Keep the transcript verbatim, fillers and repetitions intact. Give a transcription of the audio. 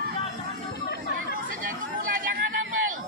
Itu saja itu bola, jangan ambil.